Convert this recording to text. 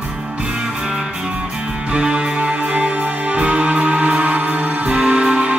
(no speech)